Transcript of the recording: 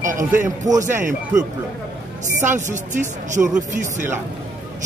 On veut imposer à un peuple sans justice, je refuse cela.